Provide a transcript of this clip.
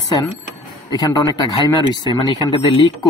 এখানটা অনেকটা ঘাইমা রইছে, মানে এখানটাতে লিক।